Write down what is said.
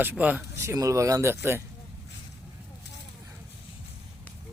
আসবা শিমুল বাগান দেখতে।